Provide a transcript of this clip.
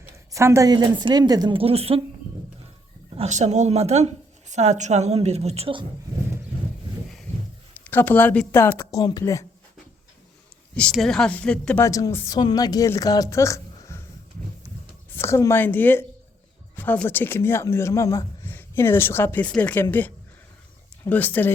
Sandalyelerini sileyim dedim kurusun. Akşam olmadan, saat şu an 11.30. Kapılar bitti artık komple. İşleri hafifletti bacınız, sonuna geldik artık. Sıkılmayın diye fazla çekim yapmıyorum ama yine de şu kapıyı silerken bir göstereyim.